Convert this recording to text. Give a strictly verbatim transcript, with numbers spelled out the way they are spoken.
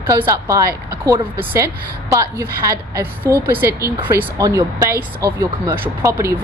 Goes up by a quarter of a percent, but you've had a four percent increase on your base of your commercial property.